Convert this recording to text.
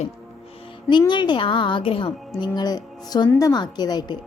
നിങ്ങളുടെ ആ ആഗ്രഹം നിങ്ങൾ സ്വന്തമാക്കിയതായിട്ട്.